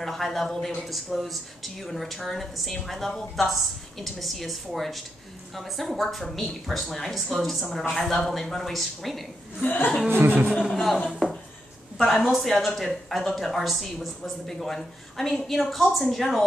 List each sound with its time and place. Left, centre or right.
0.0 s speech: centre
9.6 s speech: left
10.0 s a sound: right
10.7 s speech: centre
12.0 s speech: centre